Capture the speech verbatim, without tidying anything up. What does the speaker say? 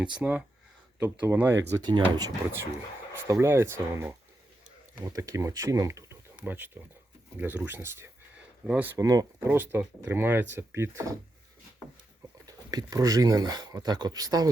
Міцна, тобто вона як затіняюча працює. Вставляється воно отаким от чином тут, от, бачите, от, для зручності. Раз, воно просто тримається під, от, підпружинено. Отак от вставили.